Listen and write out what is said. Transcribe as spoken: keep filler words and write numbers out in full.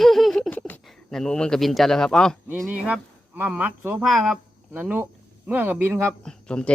นั่นหนูมึงกับบินจัดแล้วครับ เอ้า นี่นี่ครับมามักโซฟาครับนันนุเมืองกับบินครับ สมใจ